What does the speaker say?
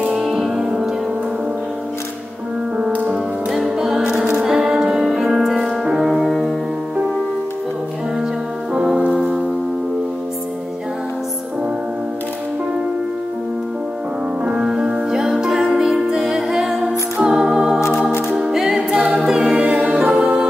Men bara när du inte hör vågar jag säga så. Jag kan inte ens gå utan din.